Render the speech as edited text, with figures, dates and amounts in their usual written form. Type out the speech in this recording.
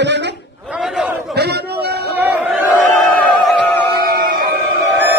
Kawano.